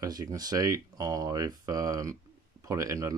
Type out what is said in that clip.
As you can see, I've put it in a